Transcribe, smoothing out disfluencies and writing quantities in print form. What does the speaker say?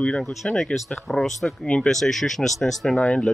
Իրանք չեն եկել այստեղ պրոստը ինպես էշեշ նստեն, նայեն։